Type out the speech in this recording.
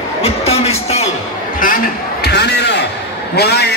उत्तम स्थल ठानेर उहाँ।